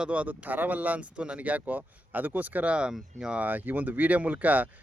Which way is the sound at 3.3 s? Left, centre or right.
Right.